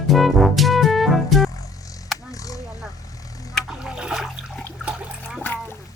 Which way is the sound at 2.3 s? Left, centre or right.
Left.